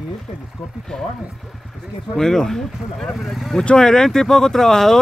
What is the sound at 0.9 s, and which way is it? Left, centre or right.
Speech, centre.